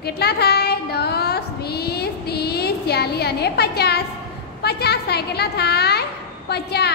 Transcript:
કેટલા થાય? 10, 20, 30, 40 અને 50. 50 થાય. કેટલા થાય? 50.